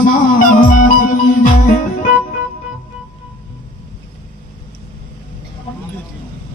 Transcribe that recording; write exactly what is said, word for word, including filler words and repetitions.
માત કી જય.